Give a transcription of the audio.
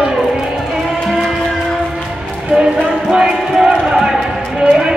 Thời gian quay trở lại người anh.